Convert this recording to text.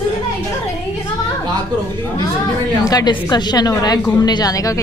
इनका डिस्कशन हो रहा है घूमने जाने का।